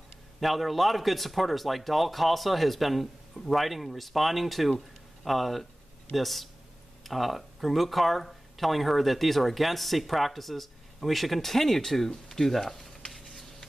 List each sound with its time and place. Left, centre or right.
0.4 s speech: centre